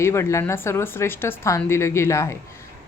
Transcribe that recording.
वडिलांना सर्वश्रेष्ठ स्थान दिलं गेलं आहे.